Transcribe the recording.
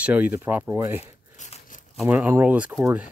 Show you the proper way. I'm going to unroll this cord.